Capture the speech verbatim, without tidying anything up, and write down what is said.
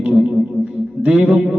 ദൈവം.